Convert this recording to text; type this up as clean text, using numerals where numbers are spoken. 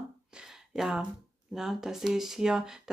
Ja, ne, da sehe ich hier,